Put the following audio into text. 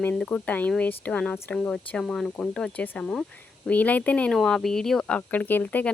ఎందుకు time waste, అనవసరంగా వచ్చాము అనుకుంటూ వచ్చేసాము. వీలైతే నేను ఆ వీడియో అక్కడికి వెళ్తే.